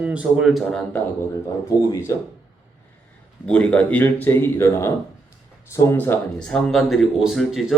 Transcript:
통속을 전한다 하거늘 바로 복음이죠. 무리가 일제히 일어나 송사하니 상관들이 옷을 찢어.